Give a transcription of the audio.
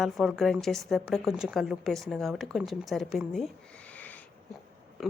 Powder grind చేసేటప్పుడే కొంచెం కల్లుప్పు వేసిన కాబట్టి కొంచెం సరిపోయింది.